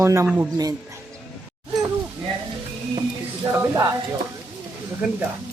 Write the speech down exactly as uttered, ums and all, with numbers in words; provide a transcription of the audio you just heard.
Ng movement. Sa kabila, yun. Maganda.